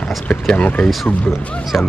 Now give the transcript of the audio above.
Aspettiamo che i sub si